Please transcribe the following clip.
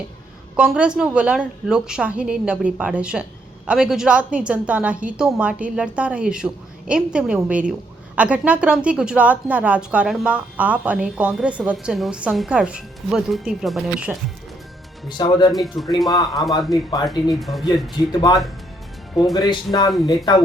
કોંગ્રેસનું વલણ લોકશાહીને નબળી પાડે છે. અમે ગુજરાતની જનતાના હિતો માટે લડતા રહીશું, એમ તેમણે ઉમેર્યું. આ ઘટનાક્રમથી ગુજરાતના રાજકારણમાં આપ અને કોંગ્રેસ વચ્ચેનો સંઘર્ષ વધુ તીવ્ર બન્યો છે. વિસાવદરની ચૂંટણીમાં આમ આદમી પાર્ટીની ભવ્ય જીત બાદ કોંગ્રેસના નેતાઓ.